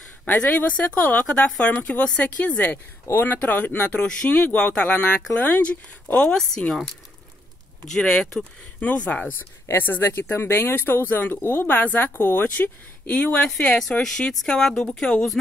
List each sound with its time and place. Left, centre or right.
0.4 s a woman's voice: centre
5.5 s speech: left
6.1 s a woman's voice: centre
7.9 s a woman's voice: centre
8.7 s speech: centre
13.5 s a woman's voice: centre